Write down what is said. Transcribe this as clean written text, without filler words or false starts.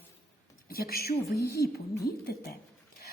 Якщо ви її помітите,